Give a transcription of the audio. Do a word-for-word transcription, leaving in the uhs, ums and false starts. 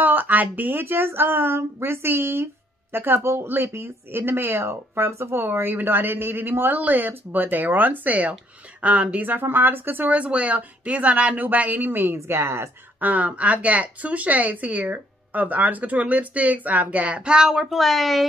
I did just um receive a couple lippies in the mail from Sephora, even though I didn't need any more lips, but they were on sale. Um, these are from Artist Couture as well. These are not new by any means, guys. Um, I've got two shades here of the Artist Couture lipsticks. I've got Power Play.